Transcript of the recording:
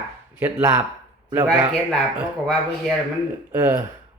เคล็ดหลาบแล้วก็ ว่าเคล็ดหลาบเขาก็ว่าบ่เสียแล้วมัน เออ